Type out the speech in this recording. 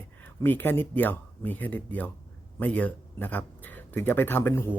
มีแค่นิดเดียว มีแค่นิดเดียวไม่เยอะนะครับ ถึงจะไปทำเป็นหัว